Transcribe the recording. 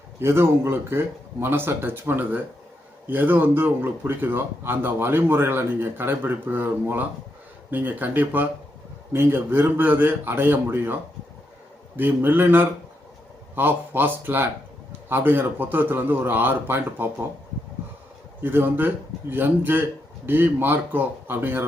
எது உங்களுக்கு மனசை டச் பண்ணுது, எது வந்து உங்களுக்கு பிடிக்குதோ அந்த வழிமுறைகளை நீங்கள் கடைபிடிப்பதன் மூலம் நீங்கள் கண்டிப்பாக நீங்கள் விரும்பியதை அடைய முடியும். தி millionaire of fast lane அப்படிங்கிற புத்தகத்துலேருந்து ஒரு 6 பாயிண்ட் பார்ப்போம். இது வந்து எம்ஜே டி மார்க்கோ அப்படிங்கிற.